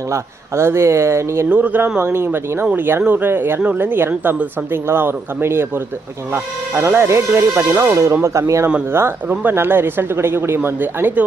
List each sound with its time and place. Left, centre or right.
0.1 s speech: right
1.5 s speech: right
9.3 s speech: right